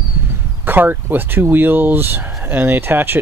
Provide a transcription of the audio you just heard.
cart with two wheels, and they attach it.